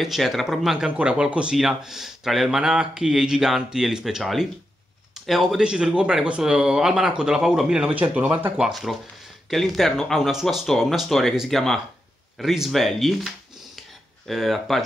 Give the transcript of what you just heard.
Eccetera, però mi manca ancora qualcosina tra gli almanacchi e i giganti e gli speciali. E ho deciso di comprare questo almanacco della paura 1994, che all'interno ha una sua storia, una storia che si chiama Risvegli, a pagina